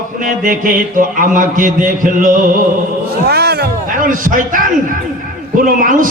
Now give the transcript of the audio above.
স্বপ্নে দেখে তো আমাকে দেখলো। কারণ শয়তান কোন মানুষ।